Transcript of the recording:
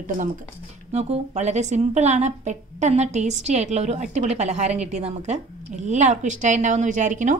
കിട്ടും നമുക്ക്. നോക്കൂ, വളരെ സിമ്പിളാണ്, പെട്ടെന്ന് ടേസ്റ്റി ആയിട്ടുള്ള ഒരു അടിപൊളി പലഹാരം കിട്ടി നമുക്ക്. എല്ലാവർക്കും ഇഷ്ടമായിട്ടുണ്ടാവുമെന്ന് വിചാരിക്കുന്നു.